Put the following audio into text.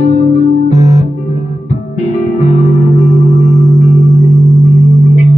(no speech)